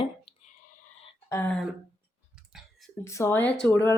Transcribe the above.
Soya ചൂടുവെള്ളം.